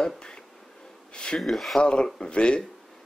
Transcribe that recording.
Fut Harvey.